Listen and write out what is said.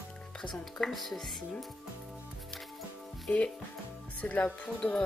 Elle se présente comme ceci. Et c'est de la poudre.